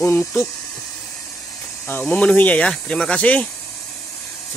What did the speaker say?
Untuk memenuhinya ya. Terima kasih.